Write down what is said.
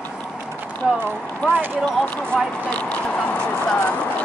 So, but it'll also wipe the off this.